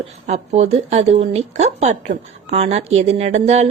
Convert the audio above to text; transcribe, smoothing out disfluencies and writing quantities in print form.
அப்போது அது உன்னை காப்பாற்றும். ஆனால் எது நடந்தாலும்.